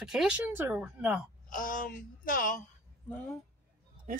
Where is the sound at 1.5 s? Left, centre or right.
Left.